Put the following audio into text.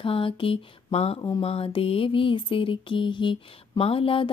खाकी, माँ उमा देवी सिर की ही माला।